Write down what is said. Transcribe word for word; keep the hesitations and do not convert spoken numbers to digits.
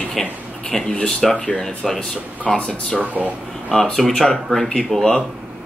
You can't, you can't, you're just stuck here, and it's like a constant circle. Um, so we try to bring people up.